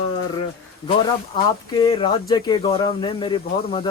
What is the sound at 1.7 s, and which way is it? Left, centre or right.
Speech, centre.